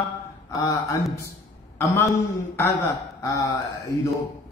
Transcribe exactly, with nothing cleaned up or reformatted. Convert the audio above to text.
uh, and among other, uh, you know,